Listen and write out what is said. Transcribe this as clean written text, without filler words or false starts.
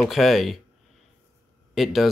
Okay, it does.